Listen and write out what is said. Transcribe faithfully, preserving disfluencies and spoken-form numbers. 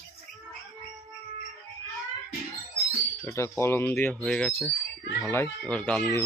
এটা কলম দিয়ে হয়ে গেছে ঢালাই, এবার গাঁথনি।